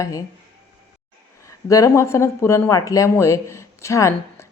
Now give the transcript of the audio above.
आहे. गरम असतानाच पुरण वाटल्यामुळे छान.